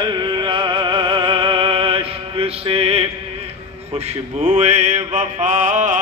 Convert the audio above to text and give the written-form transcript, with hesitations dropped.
अश्क से खुशबुए वफा।